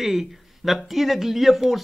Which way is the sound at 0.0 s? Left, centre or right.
Centre.